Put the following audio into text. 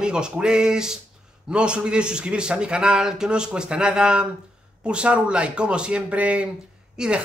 Amigos culés, no os olvidéis suscribirse a mi canal, que no os cuesta nada, pulsar un like como siempre y dejar.